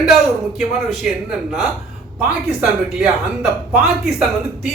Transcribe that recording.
ரெண்டாவது ஒரு முக்கியமான விஷயம் என்னன்னா, பாகிஸ்தான் இருக்கு இல்லையா, அந்த பாகிஸ்தான் வந்து